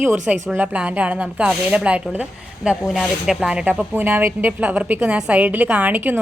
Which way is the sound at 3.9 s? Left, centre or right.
Right.